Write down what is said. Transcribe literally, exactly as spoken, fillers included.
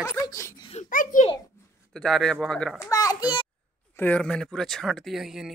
तो जा रहे हैं अब वहाँ ग्राउंड। तो यार मैंने पूरा छांट दिया, ये नहीं।